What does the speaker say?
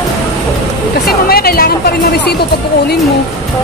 Kasi mamaya kailangan pa rin ng resibo pag kukunin mo.